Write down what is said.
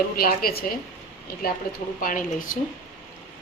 જરૂર લાગે છે એટલે આપણે થોડું પાણી લઈશું.